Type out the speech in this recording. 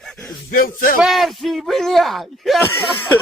Збив це. Перший, блядь!